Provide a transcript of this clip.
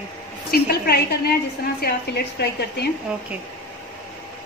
Simple fry करना है, जिस तरह से आप फिलेट्स फ्राई करते हैं। ओके।